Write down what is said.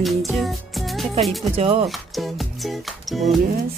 이즈 색깔 이쁘죠? 이거는.